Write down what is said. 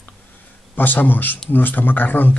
Pasamos nuestro macarrón.